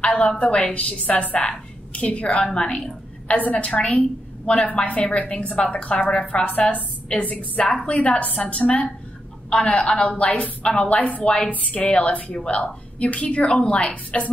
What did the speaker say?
I love the way she says that. Keep your own money. As an attorney, one of my favorite things about the collaborative process is exactly that sentiment on a life-wide scale, if you will. You keep your own life. As